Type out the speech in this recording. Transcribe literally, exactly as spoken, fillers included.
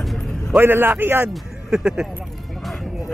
Hoy, lalaki yan!